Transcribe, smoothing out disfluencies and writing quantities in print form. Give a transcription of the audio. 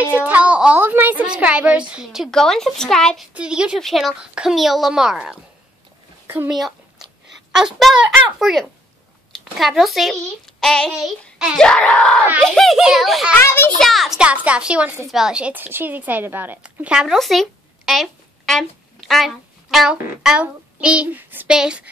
To tell all of my subscribers to go and subscribe to the YouTube channel Camille Lamaro. Camille. I'll spell it out for you. Capital C A N. Shut up! Abby, stop, stop, stop. She wants to spell it. She's excited about it. Capital C A M I L L E space.